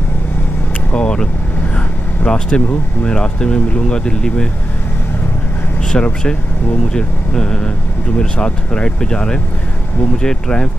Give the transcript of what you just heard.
और रास्ते में हूँ मैं, रास्ते में मिलूँगा दिल्ली में शरफ से। वो मुझे जो मेरे साथ राइड पे जा रहे हैं वो मुझे ट्रायम्फ।